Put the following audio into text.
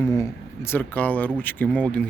Дзеркала, ручки, молдинги.